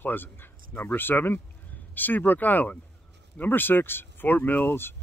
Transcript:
Pleasant. Number 7, Seabrook Island. Number 6, Fort Mills.